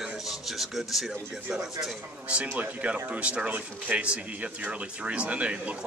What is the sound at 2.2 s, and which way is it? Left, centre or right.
Speech, right.